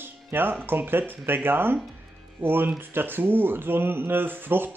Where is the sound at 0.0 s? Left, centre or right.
Right.